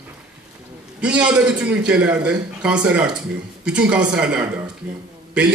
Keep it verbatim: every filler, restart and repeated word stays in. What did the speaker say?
Dünyada bütün ülkelerde kanser artmıyor. Bütün kanserler de artmıyor. Belli